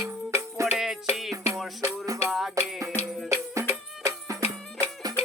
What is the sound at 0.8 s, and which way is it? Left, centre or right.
Music, centre.